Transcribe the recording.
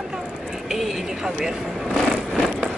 Hé, jullie gaan weer van.